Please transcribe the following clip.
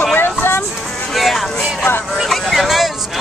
Wisdom? Yeah. Keep your nose.